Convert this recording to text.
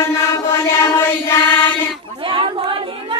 नबोल्या होइजान्या।